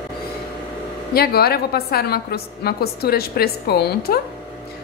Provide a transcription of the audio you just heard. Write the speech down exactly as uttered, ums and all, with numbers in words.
E agora eu vou passar uma, uma costura de presponto.